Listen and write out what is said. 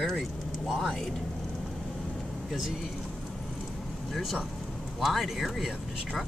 Very wide, because there's a wide area of destruction.